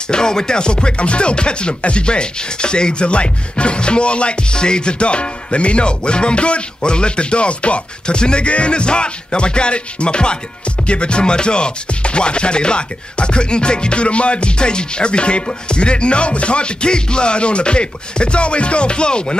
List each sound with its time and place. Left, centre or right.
0.1 s music: left